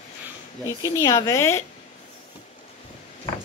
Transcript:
Yes. You can have it.